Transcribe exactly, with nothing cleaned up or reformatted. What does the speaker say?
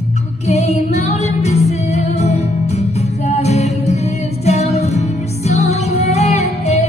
Came out in Brazil. I heard he lives down the river somewhere.